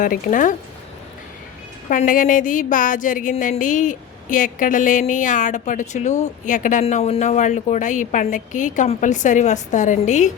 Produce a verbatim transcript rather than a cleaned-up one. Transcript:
తారీఖున పండగ అనేది బాగా జరిగిందండి. ఎక్కడ లేని ఆడపడుచులు, ఎక్కడన్నా ఉన్న వాళ్ళు కూడా ఈ పండగకి కంపల్సరీ వస్తారండి.